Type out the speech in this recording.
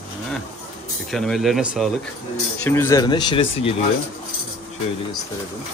Gökhan'ım ellerine sağlık. Şimdi üzerine şiresi geliyor. Şöyle gösterelim.